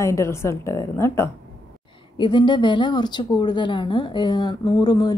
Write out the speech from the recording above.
അതിന്റെ റിസൾട്ട് വരുന്നത് കേട്ടോ. ഇതിന്റെ വില കുറച്ച് കൂടുതലാണ്. 100 മുതൽ.